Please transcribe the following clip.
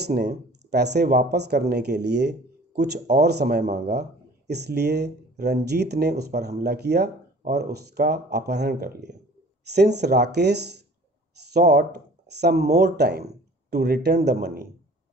ने पैसे वापस करने के लिए कुछ और समय मांगा, इसलिए रंजीत ने उस पर हमला किया और उसका अपहरण कर लिया। Since Rakesh sought some more time to return the money.